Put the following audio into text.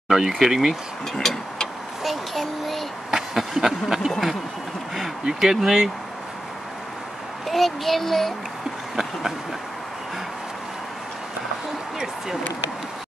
Are you kidding me? You kidding me? You kidding me? You're silly.